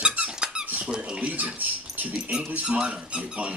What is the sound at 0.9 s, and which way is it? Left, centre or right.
Speech, centre.